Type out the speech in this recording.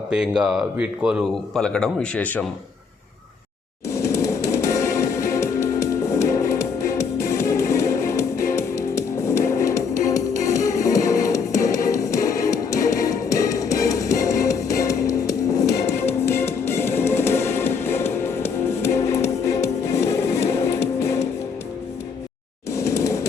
ఆత్మీయంగా వీడ్కోలు పలకడం విశేషం.